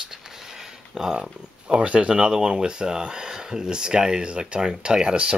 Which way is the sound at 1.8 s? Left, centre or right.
Right.